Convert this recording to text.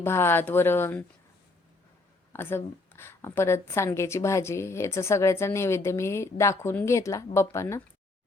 भात, वरण असं, परत सांडग्याची भाजी, ह्याचा सगळ्याचा नैवेद्य मी दाखवून घेतला बाप्पांना.